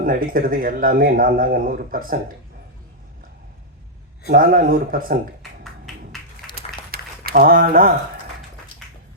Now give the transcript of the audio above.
நடிக்கிறது எல்லாமே நான் தாங்க 100%. நான் தான் 100%. ஆனால்.